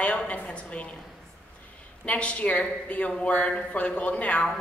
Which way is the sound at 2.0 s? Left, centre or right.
Left.